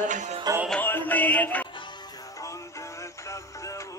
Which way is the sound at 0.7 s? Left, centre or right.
Left.